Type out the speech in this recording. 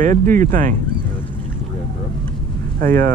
Ed, do your thing. Hey,